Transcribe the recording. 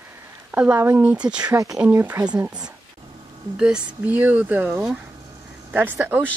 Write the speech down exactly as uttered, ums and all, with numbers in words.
Allowing me to trek in your presence. This view though, that's the ocean.